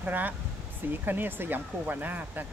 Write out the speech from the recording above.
พระศรีคเนศสยัมภูวนาถนะคะ